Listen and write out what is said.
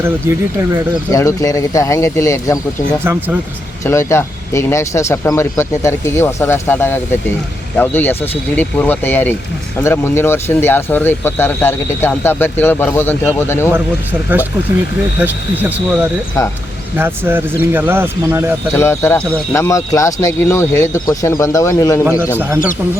GD type ಎರಡು. ಎರಡು clear ಆಗೈತಾ? ಹೆಂಗೈತಿ ಇಲ್ಲಿ exam coaching? Exam ಚಲೋ ಐತ್ರಿ ಸರ್. ಚಲೋ ಐತಾ? ಈಗ ನೆಕ್ಸ್ಟ್ ಸೆಪ್ಟೆಂಬರ್ 20ನೇ ತಾರೀಕಿಗೆ ಹೊಸ ಬ್ಯಾಚ್ ಸ್ಟಾರ್ಟ್ ಆಗಾಕತೈತಿ. ಯಾವುದು? SSC GD ಪೂರ್ವ ತಯಾರಿ. ಅಂದ್ರೆ ಮುಂದಿನ ವರ್ಷದಿಂದ 2026 ಟಾರ್ಗೆಟ್ ಐತೆ. ಅಂಥ ಅಭ್ಯರ್ಥಿಗಳು ಬರ್ಬೋದು ಅಂತ ಹೇಳ್ಬೋದಾ ನೀವು? ಬರ್ಬೋದು sir. Best coaching ಐತ್ರಿ, ಬೆಸ್ಟ್ ಟೀಚರ್ಸು ಅದಾರ ರೀ. ಮ್ಯಾಥ್ಸ್, ರೀಸನಿಂಗ್ ಎಲ್ಲ ಮನಾಡೆ ಆತಾರೆ. ಚಲೋ ಆತರ. ಚಲೋ. ನಮ್ಮ ಕ್ಲಾಸ್ನಾಗಿನೂ ಹೇಳಿದ ಕ್ವಶನ್ ಬಂದವ ಇಲ್ಲ ನಿಮ್ಗೆ ಎಕ್ಸಾಮ್? 100.